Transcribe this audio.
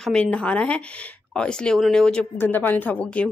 हमें नहाना है, और इसलिए उन्होंने वो जो गंदा पानी था वो गेहूँ।